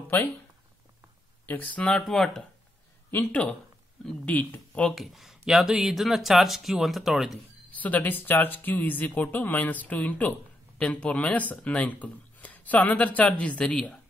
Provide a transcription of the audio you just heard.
Pi x naught what into d2. Okay, ಯಾವುದು ಇದನ್ನ charge Q ಅಂತ ತೊಗೊಳಿದ್ವಿ. So that is charge Q is equal to -2 into 10 power minus 9 coulomb. So another charge is there.